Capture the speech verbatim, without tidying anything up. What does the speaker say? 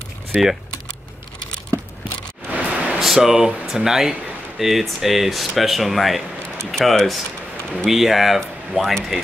See ya. So tonight, it's a special night because we have wine tasting.